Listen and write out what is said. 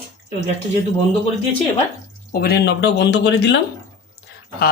এবার গ্যাসটা যেহেতু বন্ধ করে দিয়েছি, এবার ওভেনের নবটাও বন্ধ করে দিলাম।